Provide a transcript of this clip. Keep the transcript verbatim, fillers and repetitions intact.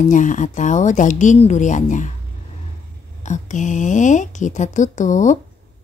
Atau daging duriannya. Oke, kita tutup.